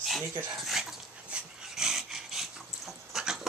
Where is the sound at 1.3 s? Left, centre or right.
Centre.